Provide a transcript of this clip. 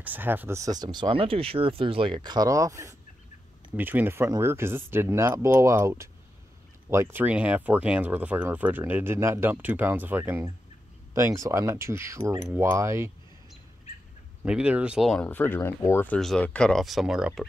Half of the system. So I'm not too sure if there's like a cutoff between the front and rear, because this did not blow out like 3.5, 4 cans worth of fucking refrigerant. It did not dump 2 pounds of fucking thing. So I'm not too sure why. Maybe they're just low on refrigerant, or if there's a cutoff somewhere up.